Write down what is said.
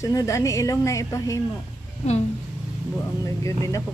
Sunod ani ilong na ipahimo. Buang na gyud din ako.